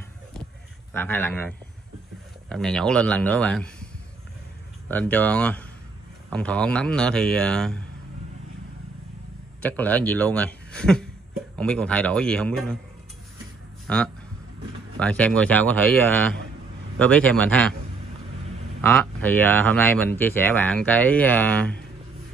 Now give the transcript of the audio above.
Làm hai lần rồi, lần này nhổ lên lần nữa bạn, lên cho ông thọ ông nắm nữa thì chắc có lẽ gì luôn rồi. Không biết còn thay đổi gì không biết nữa. Đó, bạn xem coi sao có thể góp ý thêm mình ha. Đó thì hôm nay mình chia sẻ bạn cái.